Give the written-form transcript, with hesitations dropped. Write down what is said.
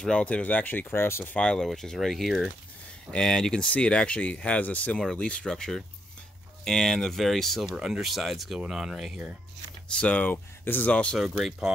Relative is actually Crassophylla, which is right here. And you can see it actually has a similar leaf structure and the very silver undersides going on right here. So this is also a great palm.